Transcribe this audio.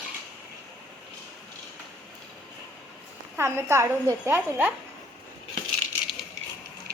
हा, मी काढून देते हा तुला.